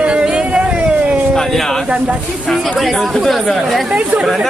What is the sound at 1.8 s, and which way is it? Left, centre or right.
Speech, centre.